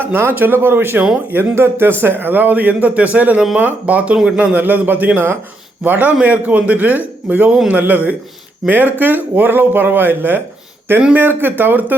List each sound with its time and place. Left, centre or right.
0.0 s a man's voice: right